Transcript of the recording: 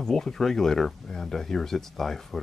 Voltage regulator, and here's its die.